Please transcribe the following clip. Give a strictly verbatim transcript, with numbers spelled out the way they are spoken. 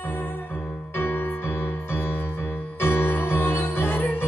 I wanna let her